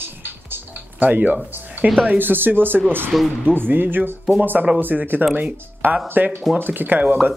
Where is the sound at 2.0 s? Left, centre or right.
Right.